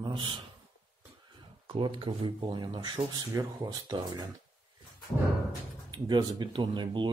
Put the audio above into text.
У нас кладка выполнена, шов сверху оставлен. Газобетонные блоки.